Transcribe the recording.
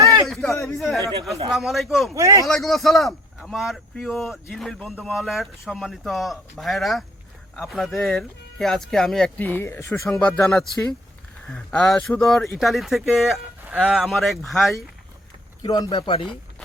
আসসালামু আলাইকুম। ওয়ালাইকুম আসসালাম। আমার প্রিয় ঝিলমিল বন্ধু মহলের সম্মানিত ভাইয়েরা, আপনাদেরকে আজকে আমি একটি সুসংবাদ জানাচ্ছি। সুদূর ইটালি থেকে আমার এক ভাই কিরণ ব্যাপারী।